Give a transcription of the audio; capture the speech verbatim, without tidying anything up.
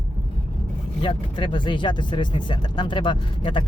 Як треба заїжджати в сервісний центр. Там треба, я так.